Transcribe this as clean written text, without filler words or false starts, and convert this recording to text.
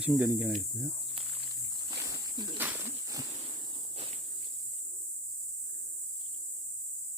의심되는 게 하나 있고요.